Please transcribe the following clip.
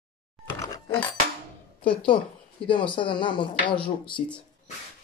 To je to. Idemo sada na montažu sica.